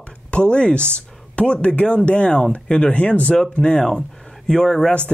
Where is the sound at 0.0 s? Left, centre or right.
Left.